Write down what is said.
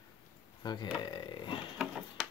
Okay.